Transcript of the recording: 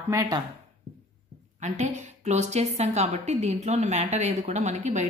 Matter. అంటే close చేస్తాం కాబట్టి దీంట్లో ఉన్న మ్యాటర్ ఏది కూడా మనకి బయట.